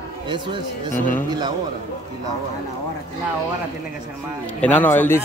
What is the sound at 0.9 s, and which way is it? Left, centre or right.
Speech, left.